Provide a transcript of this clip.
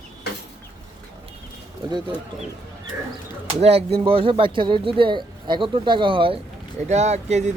ওই তো যদি একদিন বয়সে বাচ্চার রেট যদি 71 টাকা হয়, এটা কেজি।